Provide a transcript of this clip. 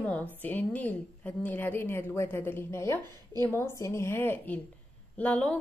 Immense يعني النيل، هاد النيل هذا، يعني هاد الواد هذا اللي هنايا، immense يعني هائل. La langue.